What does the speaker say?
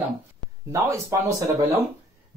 Now spinocerebellum.